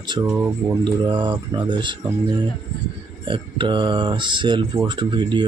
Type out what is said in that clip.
বন্ধুরা, আপনাদের সামনে একটা sell post video.